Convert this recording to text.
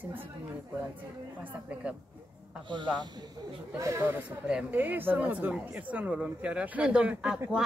Simți bine cu alții. Cu asta plecăm. Acolo la Judecătorul Suprem. Ei, să nu o luăm chiar așa. Când cu